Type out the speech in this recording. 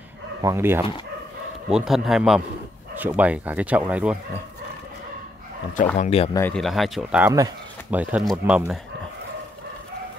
Hoàng điểm 4 thân 2 mầm, 1,7 triệu cả cái chậu này luôn. Đây. Còn chậu hoàng điểm này thì là 2,8 triệu này, 7 thân 1 mầm này.